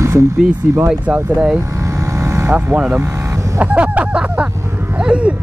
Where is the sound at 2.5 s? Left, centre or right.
Right.